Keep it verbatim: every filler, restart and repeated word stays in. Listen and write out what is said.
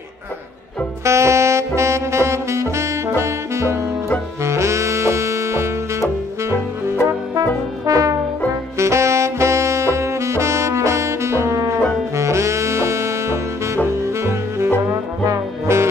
(no speech)